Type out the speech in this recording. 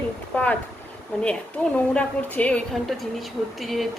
উৎপাত, মানে এত নোংরা করছে ওইখানটা জিনিস ভর্তি যেহেতু।